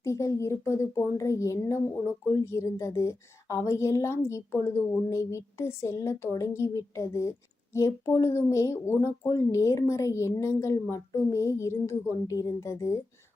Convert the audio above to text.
சக்திகள் இருப்பது போன்ற எண்ணம் உனக்குள் இருந்தது. அவையெல்லாம் இப்பொழுது உன்னை விட்டு செல்ல தொடங்கிவிட்டது. எப்பொழுதுமே உனக்குள் நேர்மறை எண்ணங்கள் மட்டுமே இருந்து கொண்டிருந்தது.